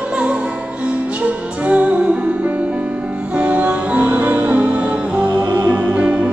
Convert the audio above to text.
Je t'aime.